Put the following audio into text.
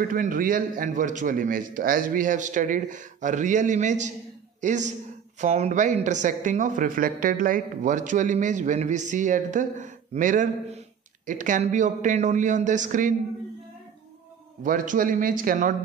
Between real and virtual image. So as we have studied, a real image is formed by intersecting of reflected light. Virtual image, when we see at the mirror, it can be obtained only on the screen. Virtual image cannot